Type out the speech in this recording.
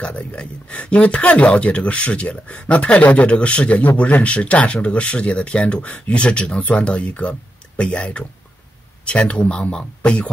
感的原因，因为太了解这个世界了，那太了解这个世界又不认识战胜这个世界的天主，于是只能钻到一个悲哀中，前途茫茫，悲欢。